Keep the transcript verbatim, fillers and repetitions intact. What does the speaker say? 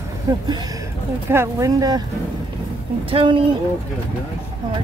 We've got Linda and Tony. And we're